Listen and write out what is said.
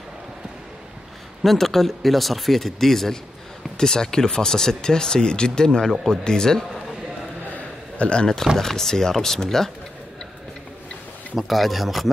ننتقل إلى صرفية الديزل، 9 كيلو فاصلة 6، سيء جدا، نوع الوقود ديزل. الآن ندخل داخل السيارة، بسم الله. مقاعدها مخمل.